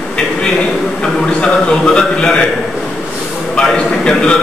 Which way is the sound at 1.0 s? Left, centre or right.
Centre.